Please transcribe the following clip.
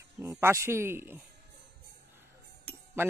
পাশেই মানে।